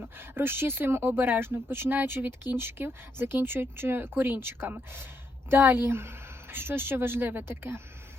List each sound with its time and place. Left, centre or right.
0.0 s speech: right